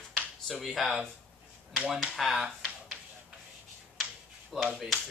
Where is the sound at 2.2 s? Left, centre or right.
Centre.